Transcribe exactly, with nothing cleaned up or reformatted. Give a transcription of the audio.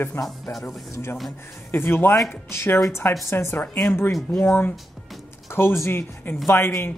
If not better, ladies and gentlemen. If you like cherry type scents that are ambery, warm, cozy, inviting,